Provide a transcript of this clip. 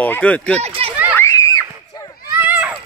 Good, good.